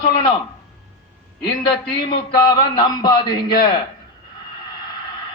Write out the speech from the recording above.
சொல்லணும், இந்த திமுகவை நம்பாதீங்க.